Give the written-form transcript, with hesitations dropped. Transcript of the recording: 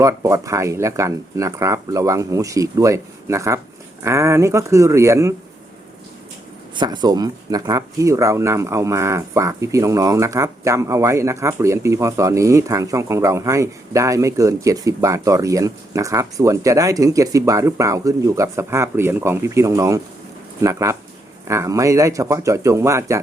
รอดปลอดภัยแล้วกันนะครับ ระวังหูฉีกด้วยนะครับ นี่ก็คือเหรียญ สะสมนะครับที่เรานำเอามาฝากพี่ๆน้องๆนะครับจำเอาไว้นะครับเหรียญปีพศนี้ทางช่องของเราให้ได้ไม่เกิน 70 บาทต่อเหรียญนะครับ ส่วนจะได้ถึง 70 บาทหรือเปล่าขึ้นอยู่กับสภาพเหรียญของพี่ๆน้องๆนะครับ ไม่ได้เฉพาะเจาะจงว่าจะ